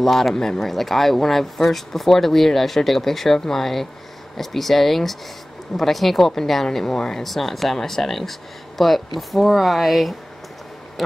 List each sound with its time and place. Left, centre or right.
0.0 s speech: centre
7.2 s speech: centre